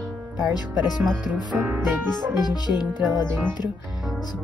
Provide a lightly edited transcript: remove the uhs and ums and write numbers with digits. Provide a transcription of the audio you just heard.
Parte que parece uma trufa deles e a gente entra lá dentro.